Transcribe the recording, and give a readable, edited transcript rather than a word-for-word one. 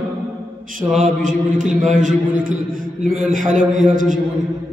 الشراب، يجيبوا لك الماء، يجيبوا لك الحلويات، يجيبوا لك.